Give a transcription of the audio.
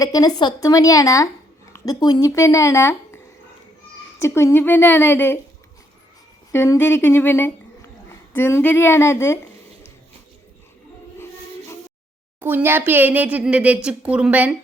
ഇതൊക്കെ സ്വത്തുമണിയാണാ? ഇത് കുഞ്ഞിപ്പെണ്ണാണാ? കുഞ്ഞിപ്പെണ്ണാണോ ഇത്? സുന്ദരി കുഞ്ഞിപ്പെണ്ണ്, സുന്ദരിയാണത്. കുഞ്ഞാപ്പി എഴുന്നേറ്റിട്ടുണ്ട്. തെച്ചു കുറുമ്പൻ.